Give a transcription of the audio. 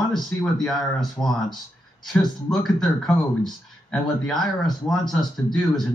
Want to see what the IRS wants, just look at their codes. And what the IRS wants us to do is